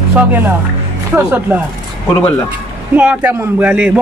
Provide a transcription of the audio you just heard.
Sa w gen la? Sa w sot la? Kote w pral la? Non, antèman m prale.